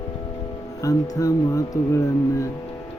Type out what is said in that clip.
ಅಂಥ ಮಾತುಗಳನ್ನು.